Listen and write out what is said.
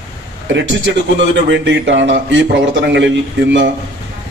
രക്ഷിച്ചെടുക്കുന്നതിനു വേണ്ടിയിട്ടാണ് ഈ പ്രവർത്തനങ്ങളിൽ ഇന്ന്.